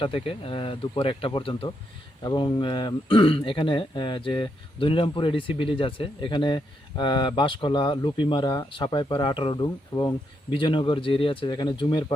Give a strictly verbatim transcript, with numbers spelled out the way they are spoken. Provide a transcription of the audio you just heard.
থেকে আহ, দুপুর একটা পর্যন্ত। এবং আহ, এখানে আহ, যে ধনিরামপুর এডিসি ভিলেজ আছে, এখানে আহ, বাঁশখোলা, লুপিমারা, সাপাইপাড়া, আঠারোডুং এবং বিজয়নগর যে এরিয়া আছে, এখানে জুমের।